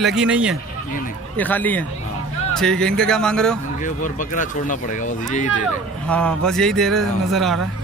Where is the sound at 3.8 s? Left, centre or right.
Left.